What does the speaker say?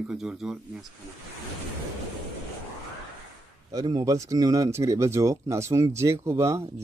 Joljol niangskana. Da·ode mobile screen-ona an·ching re·bajok, na·song jekoba.